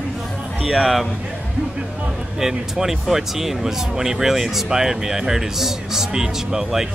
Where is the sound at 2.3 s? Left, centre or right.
Centre.